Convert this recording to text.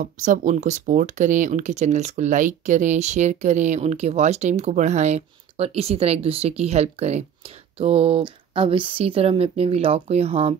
सब उनको सपोर्ट करें, उनके चैनल्स को लाइक करें, शेयर करें, उनके वॉच टाइम को बढ़ाएं और इसी तरह एक दूसरे की हेल्प करें। तो अब इसी तरह मैं अपने व्लॉग को यहाँ।